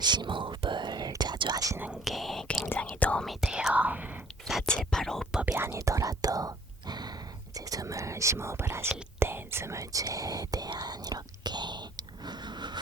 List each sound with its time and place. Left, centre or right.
0.0 s whispering: right
2.0 s whispering: centre
2.6 s whispering: centre
3.7 s whispering: centre
4.9 s whispering: centre
5.3 s whispering: centre
5.5 s whispering: right
7.5 s whispering: right
8.9 s speech: right
10.8 s whispering: right